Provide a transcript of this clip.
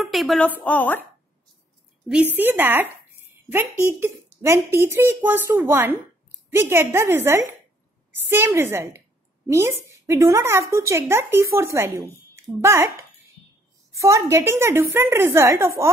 Table of OR, we see that when T3 equals to 1, we get the result, same result. Means we do not have to check the T4th value. But for getting the different result of